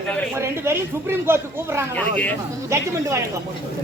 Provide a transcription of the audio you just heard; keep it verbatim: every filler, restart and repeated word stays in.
உங்க ரெண்டு பேரையும் சுப்ரீம் கோர்ட் கூப்பிடுறாங்க, ஜட்ஜ்மெண்ட் வழங்கும்.